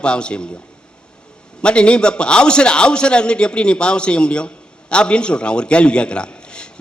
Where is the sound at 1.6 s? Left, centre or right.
Left.